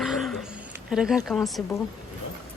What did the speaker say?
Regarde comment c'est beau.